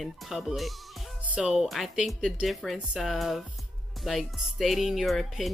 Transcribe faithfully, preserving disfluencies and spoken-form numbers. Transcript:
In public. So I think the difference of like stating your opinion.